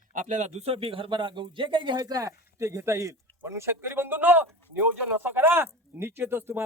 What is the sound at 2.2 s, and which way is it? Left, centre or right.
Speech, right.